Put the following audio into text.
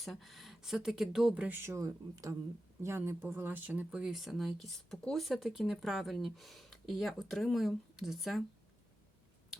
Все-таки добре, що там я не повела, ще не повівся на якісь спокуси такі неправильні, і я отримую за це.